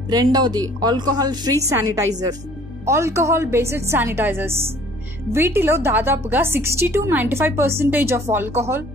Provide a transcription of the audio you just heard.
రెండవది alcohol free sanitizer. Alcohol based sanitizers. వీటిలో దాదాపుగా 60 to 95% of alcohol.